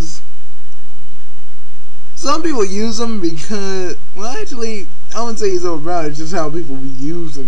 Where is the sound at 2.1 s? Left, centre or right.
Centre.